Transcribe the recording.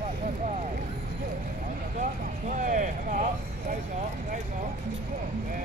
快快快！对，很好，再一球，再一球。